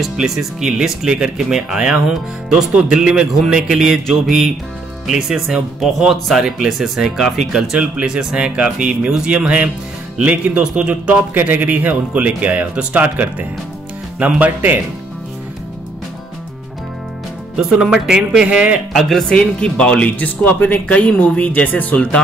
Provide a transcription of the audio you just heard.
Places की list लेकर के मैं आया हूं। दोस्तों, दिल्ली में घूमने के लिए जो भी प्लेसेस हैं बहुत सारे प्लेसेस हैं, काफ़ी कल्चरल प्लेसेस हैं, काफ़ी म्यूजियम हैं, लेकिन दोस्तों जो टॉप कैटेगरी है उनको लेके आया हूं। तो स्टार्ट करते हैं। नंबर 10। दोस्तों नंबर 10 पे है अग्रसेन की बावली, जिसको आपने कई मूवी जैसे सुल्तान।